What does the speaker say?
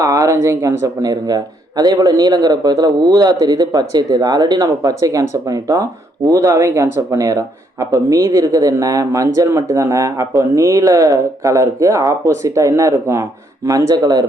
ஆரஞ்சையும் cancel பண்ணிடுங்க. அதே போல் நீலங்கிற பக்கத்தில் ஊதா தெரியுது, பச்சை தெரியுது. ஆல்ரெடி நம்ம பச்சை கேன்சல் பண்ணிட்டோம், ஊதாவையும் கேன்சல் பண்ணிடுறோம். அப்போ மீதி இருக்கிறது என்ன? மஞ்சள் மட்டும்தானே. அப்போ நீல கலருக்கு ஆப்போசிட்டாக என்ன இருக்கும்? மஞ்சள் கலர்.